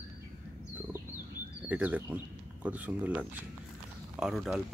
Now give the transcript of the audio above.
তো এটা দেখুন কত সুন্দর লাগছে, আরও ডাল।